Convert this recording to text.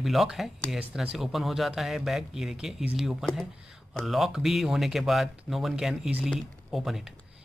भी लॉक है, ये इस तरह से ओपन हो जाता है बैग, ये देखिए ईजिली ओपन है, और लॉक भी होने के बाद no one can easily open it.